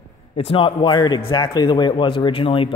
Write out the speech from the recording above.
It's not wired exactly the way it was originally,